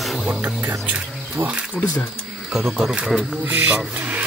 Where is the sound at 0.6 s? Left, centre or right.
Right.